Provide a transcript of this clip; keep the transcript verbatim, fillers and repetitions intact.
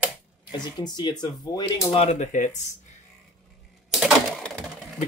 As you can see, it's avoiding a lot of the hits.